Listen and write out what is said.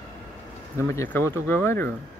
Думаете, я кого-то уговариваю?